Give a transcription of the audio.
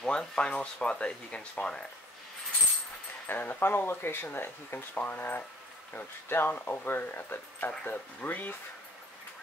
One final spot that he can spawn at. And then the final location that he can spawn at, which down over at the reef.